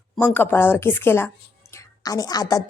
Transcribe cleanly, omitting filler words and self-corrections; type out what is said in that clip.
मग कपाळावर किस केला आणि आता.